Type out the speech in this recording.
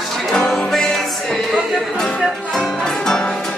Te convencer.